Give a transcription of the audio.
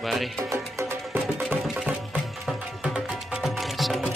Bare.